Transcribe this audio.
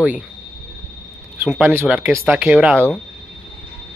Hoy. Es un panel solar que está quebrado.